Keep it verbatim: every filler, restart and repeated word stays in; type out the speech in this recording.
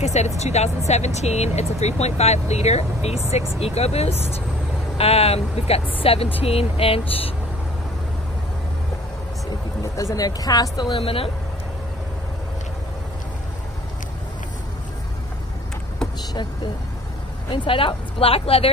I said, it's two thousand seventeen. It's a three point five liter V six EcoBoost. Um, we've got seventeen inch, let's see if you can get those in there, cast aluminum. Check the inside out. It's black leather.